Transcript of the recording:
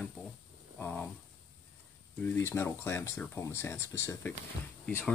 Simple. We do these metal clamps, they're Pulmosan specific. These